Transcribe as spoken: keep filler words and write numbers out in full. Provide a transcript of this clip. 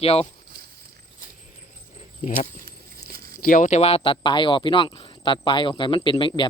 กี่ยว นี่ครับ เกี่ยวแต่ว่าตัดปลายออกพี่น้อง ตัดปลายออกให้มันเป็นแบบ